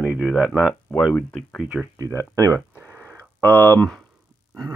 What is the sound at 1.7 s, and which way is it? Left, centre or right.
Speech, centre.